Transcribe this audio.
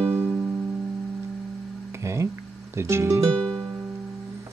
Okay, the G.